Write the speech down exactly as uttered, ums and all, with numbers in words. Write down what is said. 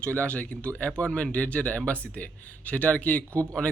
চলে আসে, কিন্তু অ্যাপয়েন্টমেন্ট ডেট যেটা এম্বাসিতে সেটা আর কি খুব অনেক।